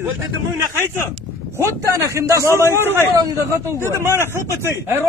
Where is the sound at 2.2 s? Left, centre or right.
Right.